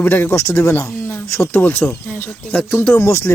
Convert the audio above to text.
নবীটাকে কষ্ট দেবে না? না। সত্যি বলছো? হ্যাঁ, সত্যি। তুমি তো মুসলিম।